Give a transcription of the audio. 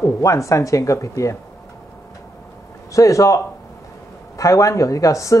53,000个 ppm。所以说，台湾有一个私。